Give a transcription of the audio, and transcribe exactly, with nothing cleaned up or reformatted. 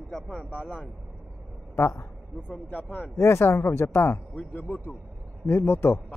Japan, Balan. Ba You from Japan? Yes, I'm from Japan. With the moto. Moto.